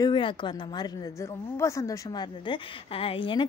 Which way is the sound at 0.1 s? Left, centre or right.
Left.